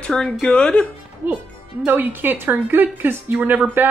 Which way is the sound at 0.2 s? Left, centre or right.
Centre.